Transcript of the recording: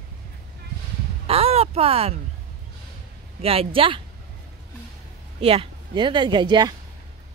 Elephant. Gajah. Iya, jadi ada gajah.